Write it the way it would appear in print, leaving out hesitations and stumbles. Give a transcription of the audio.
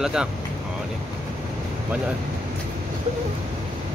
Belakang. Ha, ni. Banyak.